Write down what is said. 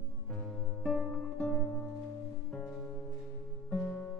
(no speech)